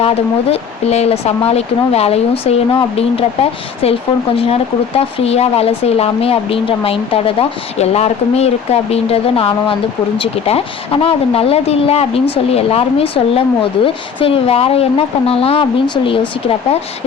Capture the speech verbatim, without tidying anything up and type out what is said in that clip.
இல்லாத போது பிள்ளைகளை சமாளிக்கணும், வேலையும் செய்யணும் அப்படின்றப்ப செல்ஃபோன் கொஞ்ச நேரம் கொடுத்தா ஃப்ரீயாக வேலை செய்யலாமே அப்படின்ற மைண்டோட தான் எல்லாருக்குமே இருக்குது அப்படின்றத நானும் வந்து புரிஞ்சுக்கிட்டேன். ஆனால் அது நல்லது இல்லை அப்படின்னு சொல்லி எல்லாருமே சொல்லும் போது, சரி வேறு என்ன பண்ணலாம் அப்படின்னு சொல்லி யோசிக்கிறப்ப.